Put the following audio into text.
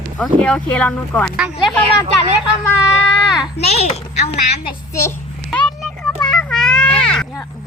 โอเค โอเคลองดูก่อนเรียกเข้ามาจ้ะเรียกเข้ามา นี่ เอาน้ำหน่อยสิ เรียกเข้ามาค่ะ